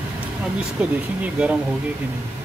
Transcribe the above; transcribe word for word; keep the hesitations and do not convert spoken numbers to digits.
अब इसको देखेंगे गर्म हो गया कि नहीं।